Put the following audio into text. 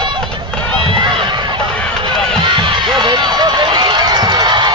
Go, baby. Go, baby.